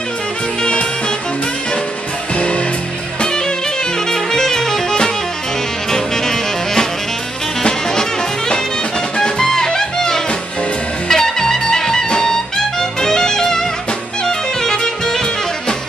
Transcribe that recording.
(no speech)